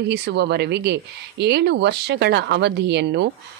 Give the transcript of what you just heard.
ಕಳುಹಿಸುವವರೆಗೆ 7 ವರ್ಷಗಳ ಅವಧಿಯನ್ನು.